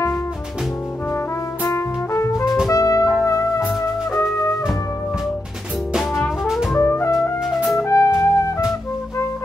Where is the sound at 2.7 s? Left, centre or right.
Left.